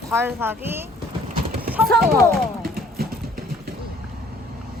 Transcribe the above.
과일 사기 성공!